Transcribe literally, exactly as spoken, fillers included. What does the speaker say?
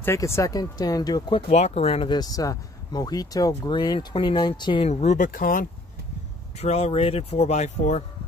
Take a second and do a quick walk around of this uh, Mojito Green twenty nineteen Rubicon trail rated four by four.